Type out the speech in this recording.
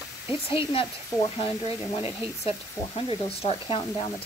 It's heating up to 400, and when it heats up to 400, it'll start counting down the